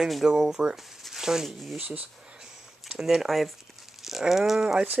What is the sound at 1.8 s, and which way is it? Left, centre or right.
Speech, right.